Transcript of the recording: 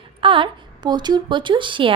আর প্রচুর প্রচুর শেয়ার।